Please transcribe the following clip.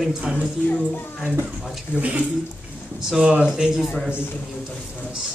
Time with you and watching the movie. So thank you for everything you've done for us.